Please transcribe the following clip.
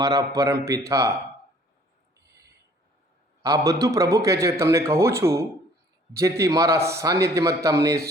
મારા પરમ પિતા. આ બધું પ્રભુ કહે છે, તમને કહું છું જેથી મારા સાનિધ્યમાં તમને.